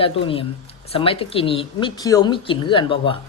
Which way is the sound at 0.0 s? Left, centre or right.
Centre.